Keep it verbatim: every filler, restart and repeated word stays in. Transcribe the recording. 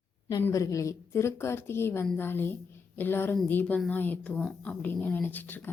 நண்பர்களே, திருக்கார்த்திகை வந்தாலே எல்லாரும் தீபம்தான் ஏற்றுவோம் அப்படின்னு நினச்சிட்ருக்காங்க.